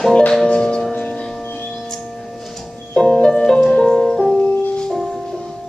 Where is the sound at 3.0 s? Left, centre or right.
Left.